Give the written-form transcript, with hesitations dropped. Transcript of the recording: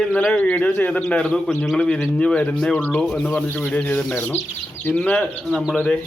ഇന്നലെ വീഡിയോ ചെയ്തിട്ടുണ്ടായിരുന്നു, കുഞ്ഞുങ്ങൾ വിരിഞ്ഞ് വരുന്നേ ഉള്ളൂ എന്ന് പറഞ്ഞിട്ട് വീഡിയോ ചെയ്തിട്ടുണ്ടായിരുന്നു. ഇന്ന് നമ്മളത്